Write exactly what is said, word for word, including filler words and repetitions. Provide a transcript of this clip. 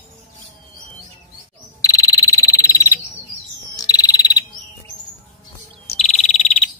(no speech)